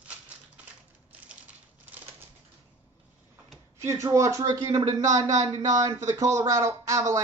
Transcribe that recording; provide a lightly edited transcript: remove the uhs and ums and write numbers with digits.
Future Watch rookie number to 999 for the Colorado Avalanche.